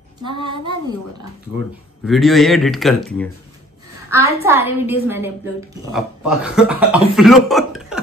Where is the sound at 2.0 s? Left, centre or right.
Centre.